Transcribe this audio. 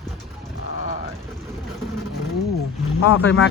โอ้ พ่อเคยมา